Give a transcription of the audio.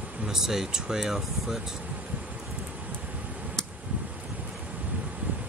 I'm going to say 12 foot.